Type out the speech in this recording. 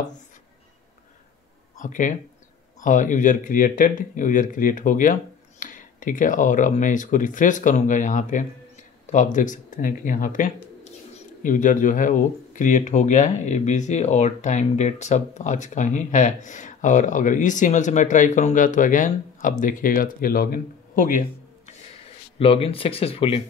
Okay, और user created, user create हो गया, ठीक है। और अब मैं इसको रिफ्रेश करूँगा यहाँ पे, तो आप देख सकते हैं कि यहाँ पे यूज़र जो है वो क्रिएट हो गया है, ABC और टाइम डेट सब आज का ही है। और अगर इस ईमेल से मैं ट्राई करूँगा तो अगेन आप देखिएगा तो ये लॉगिन हो गया, लॉगिन सक्सेसफुली।